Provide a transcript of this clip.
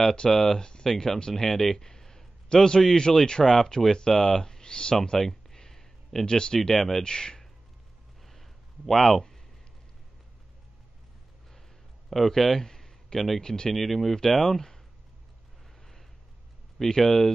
That thing comes in handy. Those are usually trapped with something and just do damage. Wow. Okay. Gonna continue to move down. Because